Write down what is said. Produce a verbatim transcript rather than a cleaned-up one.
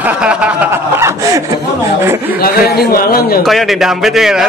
Lah kayak ning Malang ya. Kayak di Dampit ya.